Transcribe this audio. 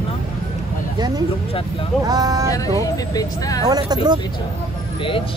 Yan eh. Group chat lang. Ah, group. May page na. Ah, wala ta group. Page. Page.